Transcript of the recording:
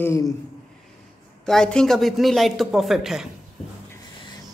तो I think अब इतनी लाइट तो परफेक्ट है।